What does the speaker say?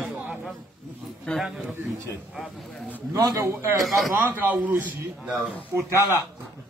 N'o tɛ ka fanga taga worosi o t'a la.